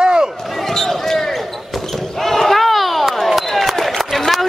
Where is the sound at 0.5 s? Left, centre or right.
Centre.